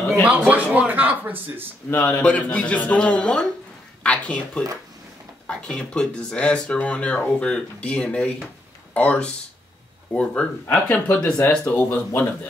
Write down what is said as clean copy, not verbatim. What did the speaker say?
Mount Rushmore conferences. No. But if we just doing one, I can't put Dizaster on there over DNA, Arse, or Vert. I can put Dizaster over one of them.